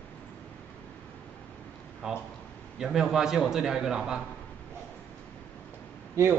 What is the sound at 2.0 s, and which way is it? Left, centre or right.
A man's voice, centre.